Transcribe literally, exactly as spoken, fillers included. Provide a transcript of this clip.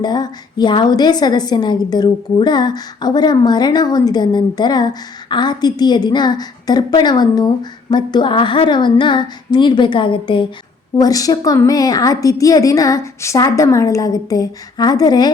ಯಾವುದೇ ಸದಸ್ಯನಾಗಿದ್ದರೂ ಕೂಡ ಅವರ ಮರಣ ಹೊಂದಿದ ನಂತರ ಆ ತಿಥಿಯ ದಿನ ತರ್ಪಣವನ್ನು ಮತ್ತು ಆಹಾರವನ್ನು ನೀಡಬೇಕಾಗತ್ತೆ. ವರ್ಷಕ್ಕೊಮ್ಮೆ ಆ ತಿಥಿಯ ದಿನ ಶ್ರಾದ್ದ ಮಾಡಲಾಗುತ್ತೆ. ಆದರೆ.